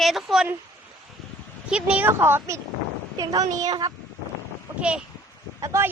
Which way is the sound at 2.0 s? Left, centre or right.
Right.